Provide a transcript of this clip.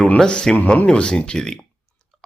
ఉన్న సింహం నివసించేది.